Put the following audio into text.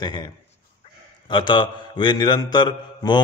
हैं। अतः वे निरंतर मोह।